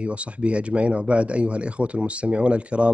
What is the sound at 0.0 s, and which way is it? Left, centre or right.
Speech, right.